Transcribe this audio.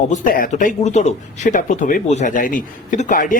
অবস্থা এতটাই গুরুতর সেটা প্রথমে বোঝা যায়নি, কিন্তু কার্ডিয়াক